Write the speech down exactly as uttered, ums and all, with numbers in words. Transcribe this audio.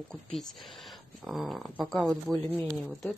Купить. А, пока вот более-менее вот это.